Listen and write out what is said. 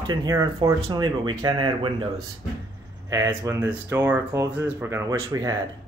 In here, unfortunately, but we can add windows, as when this door closes, we're gonna wish we had.